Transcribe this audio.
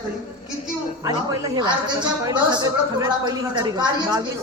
किती आणि पहिलं हे वाचा, कारण पहिलं सगळ्यात पहिली ही तारीख आहे 22.